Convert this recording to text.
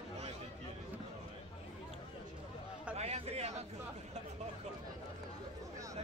Vai Andrea, manca poco.